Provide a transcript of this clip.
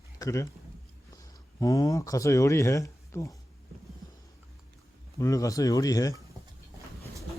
그래? 어, 가서 요리해. 또. 원래 가서 요리해.